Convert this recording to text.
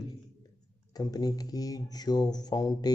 Company की जो fountain.